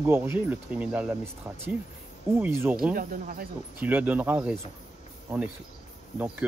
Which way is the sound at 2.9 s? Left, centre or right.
Right.